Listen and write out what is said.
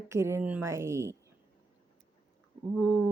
Kiranmayi.